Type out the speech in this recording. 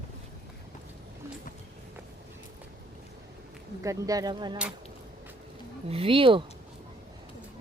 Ang ganda naman ang view.